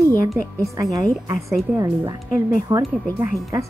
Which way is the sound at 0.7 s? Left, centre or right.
Right.